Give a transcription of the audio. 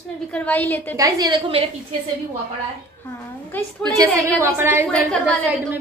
भी करवा ही लेते। गाइस ये देखो मेरे पीछे से भी हुआ पड़ा है। हाँ गाइस थोड़ा पीछे से भी हुआ पड़ा है, इधर साइड में।